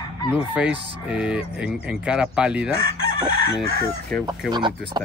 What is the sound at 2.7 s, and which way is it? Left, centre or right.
Chicken, centre.